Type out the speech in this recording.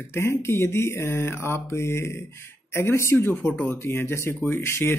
सकते हैं कि यदि आप एग्रेसिव जो फोटो होती हैं, जैसे कोई शेर।